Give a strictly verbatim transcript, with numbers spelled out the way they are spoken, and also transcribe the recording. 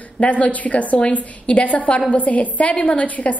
das notificações, e dessa forma você recebe uma notificação.